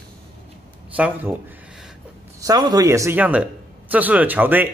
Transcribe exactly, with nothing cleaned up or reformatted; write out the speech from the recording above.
三幅图，三幅图也是一样的，这是桥堆。